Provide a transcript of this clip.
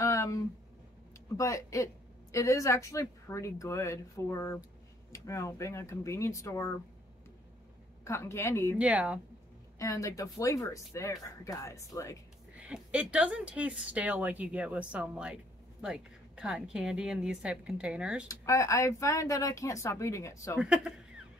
But it is actually pretty good for, you know, being a convenience store cotton candy. Yeah. And like the flavor is there, guys. Like, it doesn't taste stale like you get with some like cotton candy in these type of containers. I find that I can't stop eating it, so.